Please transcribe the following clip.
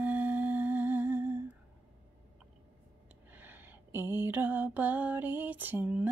잃어버리지 마.